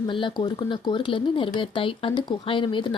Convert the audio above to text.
వల్ల కోరుకున్న కోరికలన్నీ నెరవేరుతాయి. అందుకు ఆయన మీద